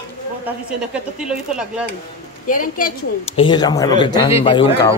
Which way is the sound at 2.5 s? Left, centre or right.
Left.